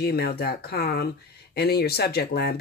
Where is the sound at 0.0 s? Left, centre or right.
Left.